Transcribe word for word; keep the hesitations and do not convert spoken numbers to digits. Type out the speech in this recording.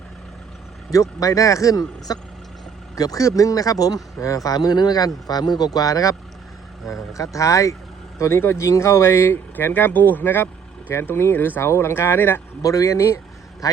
ยกใบหน้าขึ้นสัก เกือบคืบนึงนะครับผมฝ่ามือนึงแล้วกันฝ่ามือกว่าๆนะครับ คัดท้ายตัวนี้ก็ยิงเข้าไปแขนก้ามปูนะครับ แขนตรงนี้หรือเสาหลังคานี่แหละบริเวณนี้